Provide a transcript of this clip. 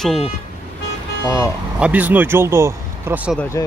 Ушул объездной жолдо, трассада.